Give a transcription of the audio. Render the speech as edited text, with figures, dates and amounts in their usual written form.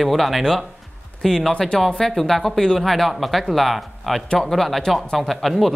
Thêm một cái đoạn này nữa thì nó sẽ cho phép chúng ta copy luôn hai đoạn bằng cách là chọn cái đoạn đã chọn xong thì ấn một.